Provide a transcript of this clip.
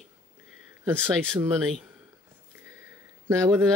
and save some money. Now, whether